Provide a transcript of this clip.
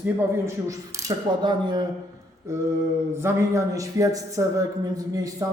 Nie bawiłem się już w przekładanie, zamienianie świec, cewek między miejscami.